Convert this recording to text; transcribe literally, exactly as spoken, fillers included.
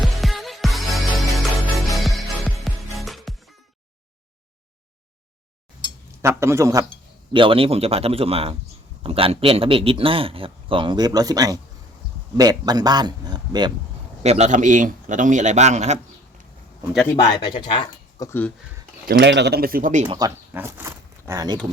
ครับท่านผู้ชมครับเดี๋ยววันนี้ผมจะพาท่านผู้ชมมาทำการเปลี่ยนผ้าเบรกดิสหน้านะครับของเวฟร้อยสิบไอ แบบบ้านๆนะครับแบบแบบเราทำเองเราต้องมีอะไรบ้างนะครับ ผมจะอธิบายไปช้าๆก็คือ อย่างแรกเราก็ต้องไปซื้อผ้าเบรกมาก่อนนะครับ อ่านี่ผม